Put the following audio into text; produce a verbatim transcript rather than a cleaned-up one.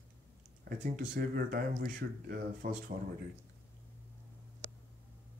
I think to save your time, we should uh, fast forward it.